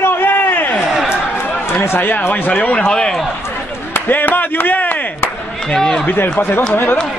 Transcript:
Bien. Tienes allá, coño, salió una, joder. Bien, Matthew, bien. Bien, bien, ¿viste el pase de cosa, verdad?